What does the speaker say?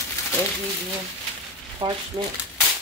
As usual, parchment.